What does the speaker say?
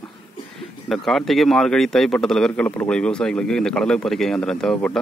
இந்த கார்த்திகை மார்கழி தைப்பட்டத்தில் வேர்க்கடலை போடக்கூடிய விவசாயிகளுக்கு இந்த கடலை பறிக்கை இயந்திரம் தேவைப்பட்டால்.